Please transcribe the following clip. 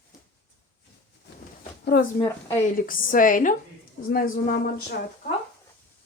Розмір LXL. Знизу на манжетка.